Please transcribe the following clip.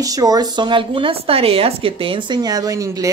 Chores son algunas tareas que te he enseñado en inglés.